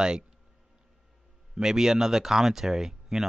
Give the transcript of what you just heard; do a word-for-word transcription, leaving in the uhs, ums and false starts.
Like, maybe another commentary, you know.